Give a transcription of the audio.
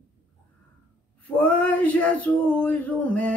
Foi Jesus o